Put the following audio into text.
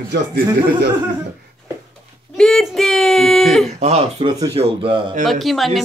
Just this, just this. Bitti. Aha, suratı şey oldu ha. Evet. Bakayım annem.